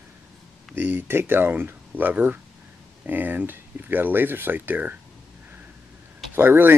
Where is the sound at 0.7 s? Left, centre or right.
Right.